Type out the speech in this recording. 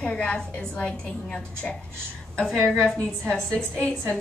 Paragraph is like taking out the trash. A paragraph needs to have 6 to 8 sentences.